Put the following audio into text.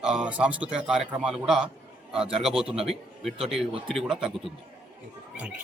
సాంస్కృతిక కార్యక్రమాలు కూడా జరగబోతున్నవి. వీటితోటి ఒత్తిడి కూడా తగ్గుతుంది.